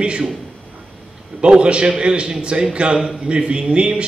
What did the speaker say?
מישהו. וברוך השם, אלה שנמצאים כאן מבינים.